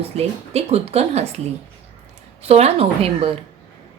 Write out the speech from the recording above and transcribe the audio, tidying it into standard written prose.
ती खुदकन हसली. 16 नोव्हेंबर.